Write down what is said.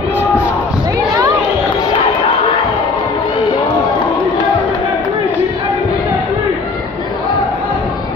There you go.